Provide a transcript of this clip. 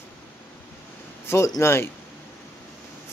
Fortnite.